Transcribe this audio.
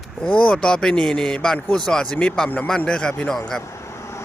โอ้ต่อไปนี่นี่บ้านคู่สอดสิมีปั๊มน้ำมันเด้อครับพี่น้องครับ